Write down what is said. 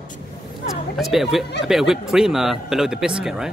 That's a bit of whipped cream below the biscuit, right?